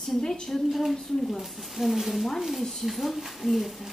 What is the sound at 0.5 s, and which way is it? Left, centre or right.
A woman's voice, centre.